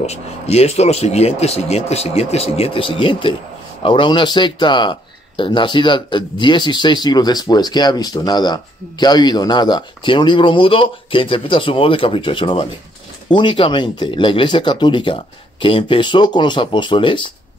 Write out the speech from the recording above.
Y esto lo siguiente, siguiente, siguiente, siguiente, siguiente. Ahora una secta nacida 16 siglos después, ¿qué ha visto? Nada. ¿Qué ha oído? Nada. Tiene un libro mudo que interpreta su modo de capricho. Eso no vale. Únicamente la Iglesia Católica, que empezó con los apóstoles,